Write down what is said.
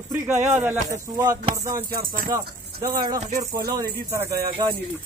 فري ګیا ده لکه سوات، مردان، چارسده، دغه اړخ ډېر کولاو دی، دې سره ګیاګانې دي.